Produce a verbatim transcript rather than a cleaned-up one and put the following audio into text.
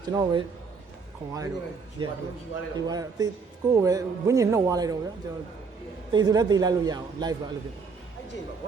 ကျွန်တော်ပဲခေါ်သွားလိုက်တော့ ဒီသွားတေကိုကိုပဲဝိညာဉ်နှုတ်သွားလိုက်တော့ဗျာကျွန်တော်သေဆိုလည်းသေလိုက်လို့ရအောင် life ကအဲ့လိုဖြစ်။ အဲ့ချိန်မှာ။